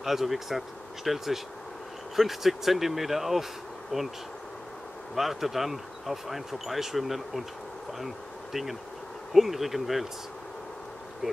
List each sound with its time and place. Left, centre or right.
0.0 s speech: centre
3.9 s speech: centre
5.1 s speech: centre
9.3 s speech: centre